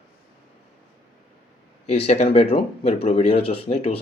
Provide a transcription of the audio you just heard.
ఈ second bedroom మీరు ఇప్పుడు వీడియోలో చూస్తుంది. టూ.